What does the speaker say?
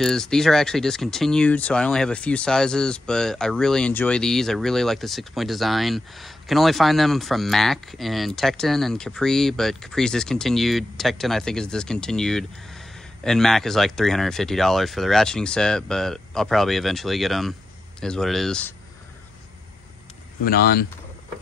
These are actually discontinued, so I only have a few sizes, but I really enjoy these. I really like the 6-point design. I can only find them from MAC and Tekton and Capri, but Capri's discontinued. Tekton, I think, is discontinued. And MAC is like $350 for the ratcheting set, but I'll probably eventually get them, is what it is. Moving on.